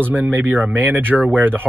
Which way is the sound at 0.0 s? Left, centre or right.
Right.